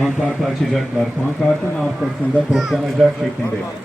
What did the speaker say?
Pankartı açacaklar. Pankartın arkasında toplanacak şekilde.